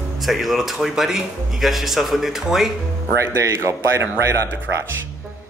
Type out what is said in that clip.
Is that your little toy, buddy? You got yourself a new toy? Right there you go. Bite him right on the crotch.